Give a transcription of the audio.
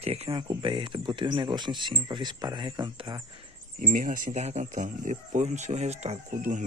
Tem aqui uma coberta, botei os negócios em cima pra ver se parava de cantar. E mesmo assim tava cantando. Depois no seu resultado, que eu dormi.